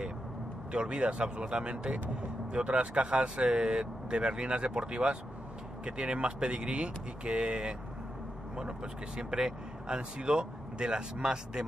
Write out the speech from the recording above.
Te olvidas absolutamente de otras cajas de berlinas deportivas que tienen más pedigrí y que, bueno, pues que siempre han sido de las más.